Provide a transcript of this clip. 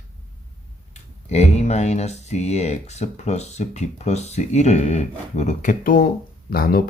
A-2의 x 플러스 b 플러스 1을 이렇게 또 나눠.